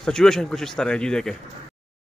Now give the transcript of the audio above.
Situation कुछ इस तरह है जी, देखें।